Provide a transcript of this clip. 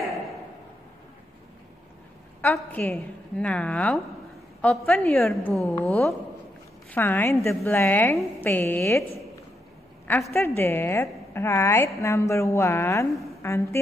Okay, now open your book, find the blank page. After that, write number 1 until